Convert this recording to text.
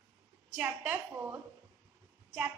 Chapter 4.